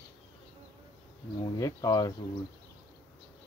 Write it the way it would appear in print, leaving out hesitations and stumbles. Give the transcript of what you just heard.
Muli e cazul.